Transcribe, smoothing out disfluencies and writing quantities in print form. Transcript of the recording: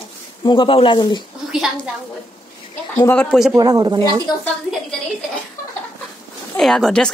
মোৰ ঘৰৰ পৰা ওলাই জল্দি। মোৰ ভাগত পৰিছে পুৰণা ঘৰটো মানে। আৰু এয়া গডৰেজ।